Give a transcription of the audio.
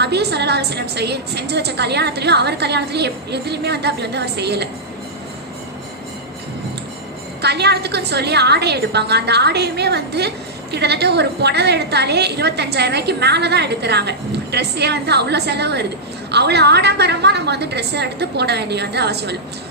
நபி ஸல்லல்லாஹு அலைஹி வஸல்லம் செஞ்சு வச்ச கல்யாணத்துலையும் அவர் கல்யாணத்துலையும் எதுலையுமே வந்து அப்படி வந்து அவர் செய்யலை. கல்யாணத்துக்குன்னு சொல்லி ஆடை எடுப்பாங்க. அந்த ஆடையுமே வந்து கிட்டத்தட்ட ஒரு புடவை எடுத்தாலே 25,000 ரூபாய்க்கு மேலே தான் எடுக்கிறாங்க. ட்ரெஸ்ஸே வந்து அவ்வளோ செலவு வருது. அவ்வளோ ஆடம்பரமாக நம்ம வந்து ட்ரெஸ்ஸை எடுத்து போட வேண்டிய வந்து அவசியம் இல்லை.